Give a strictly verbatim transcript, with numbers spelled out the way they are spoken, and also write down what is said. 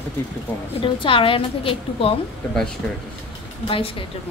থেকে একটু কম আছে। এটা হচ্ছে আড়াই আনা থেকে একটু কম। এটা বাইশ ক্যারেটের। বাইশ ক্যারেটের।